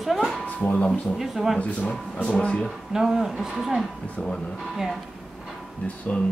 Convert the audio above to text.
This one lor. Small lumps. This the one. Was this the one? I thought it was here. No, it's this one. This the one, huh? Yeah. This one.